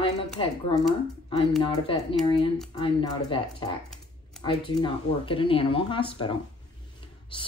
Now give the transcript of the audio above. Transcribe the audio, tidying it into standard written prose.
I'm a pet groomer. I'm not a veterinarian. I'm not a vet tech. I do not work at an animal hospital.